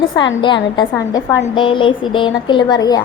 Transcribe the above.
Sunday ആണ് കേട്ടോ. Sunday fun day, lazy day എന്നൊക്കെയല്ലേ പറയുക.